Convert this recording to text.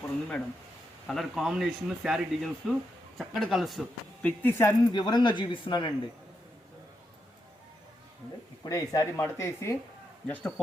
ఉంది madam. Colour combination, sari designs, చక్కటి colours. ప్రతి శారీని వివరంగా చూపిస్తున్నానండి. ఇప్పుడే ఈ శారీ మడతేసి జస్ట్.